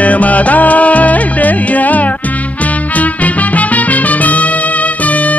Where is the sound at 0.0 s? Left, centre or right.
Left.